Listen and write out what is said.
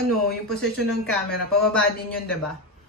Ano, yung position ng camera, pababa din yun, diba?